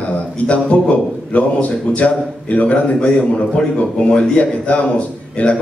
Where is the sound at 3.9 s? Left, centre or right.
Left.